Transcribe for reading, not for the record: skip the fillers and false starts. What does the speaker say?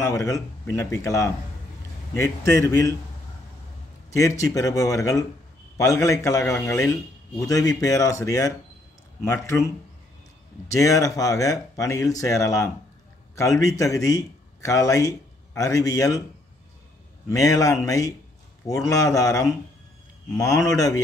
மாணவர்கள் விண்ணப்பிக்கலாம். நெட் தேர்வில் தேர்ச்சி பெறுபவர்கள் பல்கலைக்கழகங்களில் உதவி பேராசிரியர் மற்றும் JRF ஆக பணியில் சேரலாம். கல்வித் தகுதி கலை, அறிவியல், மேலாண்மை, பொருளாதாரம், மானுடவியல்.